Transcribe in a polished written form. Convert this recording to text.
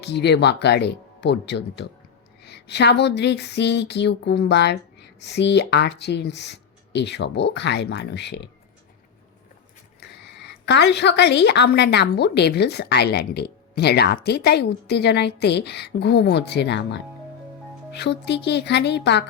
কিরে মাকাড়ে পর্যন্ত। সামুদ্রিক C cucumber, C আর্চিনস এসবও খায় মানুষে। কাল সকালেই আমরা নামবো ডেভিলস আইল্যান্ডে। রাতে তাই উত্তেজনাতে ঘুম হচ্ছে না আমার। সত্যি কি এখানেই পাকা?